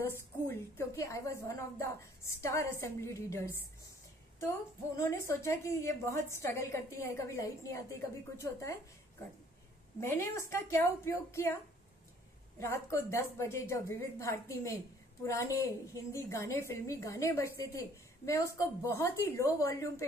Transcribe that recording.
School, क्योंकि I was one of the star assembly readers. तो उन्होंने सोचा कि ये बहुत स्ट्रगल करती है, कभी लाइट नहीं आती, कभी कुछ होता है। मैंने उसका क्या उपयोग किया, रात को 10 बजे जब विविध भारती में पुराने हिंदी गाने, फिल्मी गाने बजते थे, मैं उसको बहुत ही लो वॉल्यूम पे।